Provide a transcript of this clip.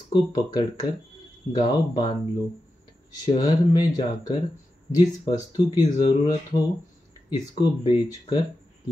इसको पकड़कर गाँव बांध लो। शहर में जाकर जिस वस्तु की ज़रूरत हो इसको बेचकर।